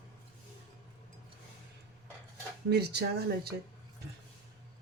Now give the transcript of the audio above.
मिरच्या घालायच्या.